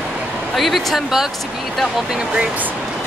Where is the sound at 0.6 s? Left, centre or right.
Centre.